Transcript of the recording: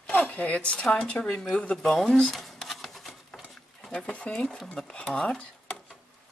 Okay, it's time to remove the bones and everything from the pot.